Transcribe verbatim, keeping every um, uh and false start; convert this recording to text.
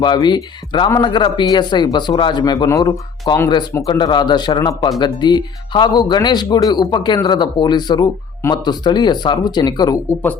ಬಾವಿ, ರಾಮನಗರ ಪಿಎಸ್ಐ ಬಸವರಾಜ್ ಮೆಬನೂರ್, ಕಾಂಗ್ರೆಸ್ ಮುಖಂಡರಾದ ಶರಣಪ್ಪ ಗದ್ದಿ ಹಾಗೂ ಗಣೇಶ್ ಗುಡಿ ಉಪಕೇಂದ್ರದ ಪೊಲೀಸರು ಮತ್ತು ಸ್ಥಳೀಯ ಸಾರ್ವಜನಿಕರು ಉಪಸ್ಥಿತರಿದ್ದರು.